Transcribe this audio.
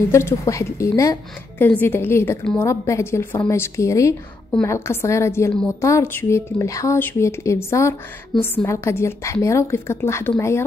درته في واحد الإناء، كنزيد عليه داك المربع ديال الفرماج كيري ومعلقة صغيرة ديال الموطارد، شوية الملحة، شوية الابزار، نص معلقه ديال التحميره. وكيف كتلاحظوا معايا.